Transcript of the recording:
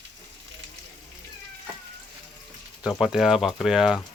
चपात्या, भाकऱ्या.